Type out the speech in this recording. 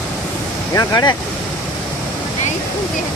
यहाँ खड़े।